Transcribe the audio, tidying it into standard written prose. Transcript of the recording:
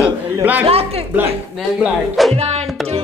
Black. Black. Black. 1, 2.